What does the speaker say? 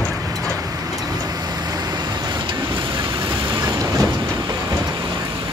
(no speech)